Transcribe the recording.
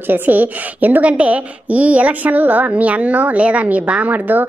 వచ్చేసి, ఎందుకంటే ఈ ఎలక్షన్లో మీ అన్నో లేదా మీ బామర్దో.